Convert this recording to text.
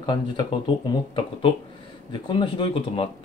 感じたこと、思ったこと。で、こんなひどいこともあっ